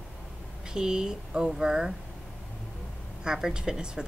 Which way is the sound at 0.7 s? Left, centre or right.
Centre.